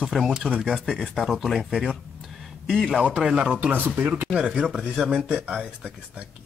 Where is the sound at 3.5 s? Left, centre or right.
Right.